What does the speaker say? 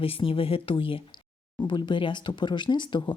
Навесні вегетує. Бульби рясту порожнистого.